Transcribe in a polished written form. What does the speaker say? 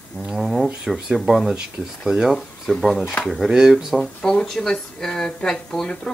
Ну все, все баночки стоят, все баночки греются. Получилось 5 пол-литровых.